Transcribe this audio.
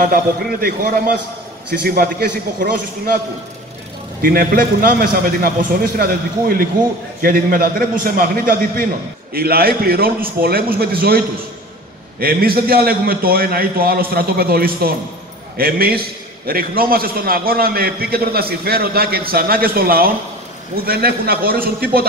Ανταποκρίνεται η χώρα μας στις συμβατικές υποχρεώσεις του ΝΑΤΟ. Την εμπλέκουν άμεσα με την αποστολή στρατιωτικού υλικού και την μετατρέπουν σε μαγνήτη αντιποίνων. Οι λαοί πληρώνουν τους πολέμους με τη ζωή τους. Εμείς δεν διαλέγουμε το ένα ή το άλλο στρατόπεδο ληστών. Εμείς ριχνόμαστε στον αγώνα με επίκεντρο τα συμφέροντα και τις ανάγκες των λαών που δεν έχουν να χωρίσουν τίποτα.